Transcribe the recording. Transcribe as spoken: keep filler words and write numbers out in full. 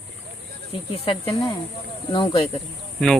চিকিৎসার জন্য নৌকায় করে। নৌ।